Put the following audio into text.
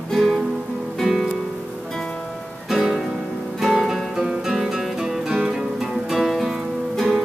(no speech)